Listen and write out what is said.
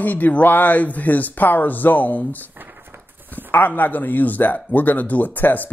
He derived his power zones. I'm not going to use that. We're going to do a test.